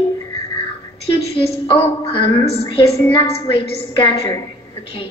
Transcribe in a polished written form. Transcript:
Teaches opens his next week's schedule. Okay.